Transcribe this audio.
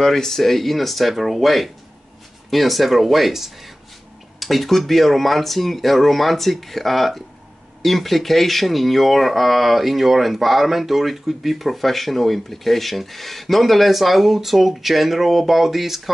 in several ways. It could be a romantic implication in your environment, or it could be professional implication. Nonetheless, I will talk general about these.